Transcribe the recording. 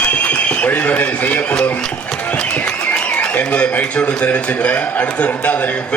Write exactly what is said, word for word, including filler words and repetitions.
வழிவகை செய்யப்படும் என்பதை மகிழ்ச்சியோடு தெரிவிச்சுக்கிறேன். அடுத்து இரண்டாவது அறிவிப்பு.